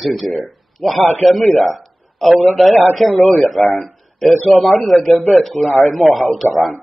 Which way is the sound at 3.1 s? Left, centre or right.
Left.